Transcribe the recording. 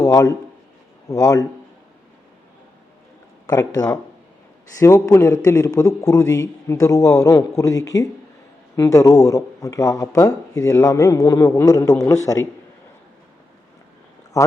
வாள், வாள் கரெக்டு தான். சிவப்பு நிறத்தில் இருப்பது குருதி. இந்த ரூபா வரும், குருதிக்கு இந்த ரூ வரும். ஓகேவா? அப்போ இது எல்லாமே மூணுமே 1 2 3 சரி.